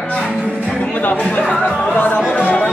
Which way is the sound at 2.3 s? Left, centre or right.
Left.